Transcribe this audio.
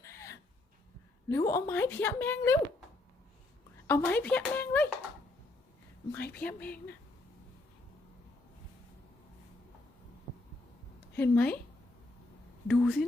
เร็วเอาไม้เพี้ยแมงเร็ว เอาไม้เพี้ยแมงเลย ไม้เพี้ยแมงนะ เห็นไหม ดูสิ